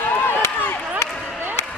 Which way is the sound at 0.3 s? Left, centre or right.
Left.